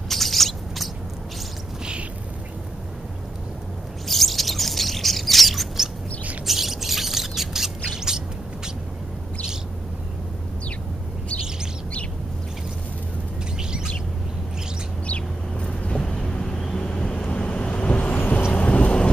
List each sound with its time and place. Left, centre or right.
0.1 s a sound: centre
4.1 s bird: centre
6.4 s squawk: centre
13.6 s bird: centre
15.0 s bird: left
16.0 s vehicle: centre; by 19.0 s left